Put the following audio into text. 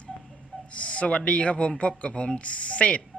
สวัสดีครับผมพบกับผมเศษ